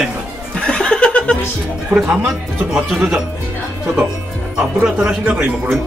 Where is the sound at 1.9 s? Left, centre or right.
Right.